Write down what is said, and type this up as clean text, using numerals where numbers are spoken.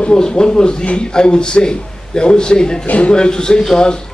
What was the, I would say that the Torah has to say to us.